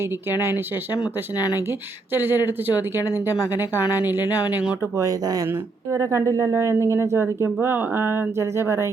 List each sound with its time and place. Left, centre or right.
2.1 s speech: right
4.9 s speech: right